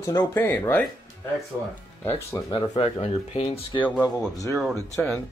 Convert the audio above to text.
To no pain, right? Excellent. Excellent. Matter of fact, on your pain scale level of 0 to 10,